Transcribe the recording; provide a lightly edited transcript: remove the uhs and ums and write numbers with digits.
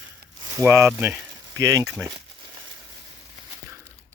Ładny, piękny.